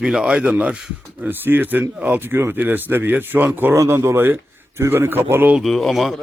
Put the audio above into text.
Aydınlar, Siirt'in 6 kilometre ilerisinde bir yer. Şu an koronadan dolayı türbenin kapalı olduğu ama.